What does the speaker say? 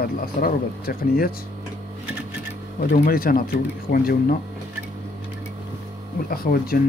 الأسرار وبعض التقنيات، وهادو هما اللي تنعطيو الاخوان ديالنا والأخوات ديالنا.